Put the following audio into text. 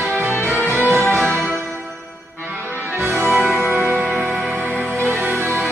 (no speech)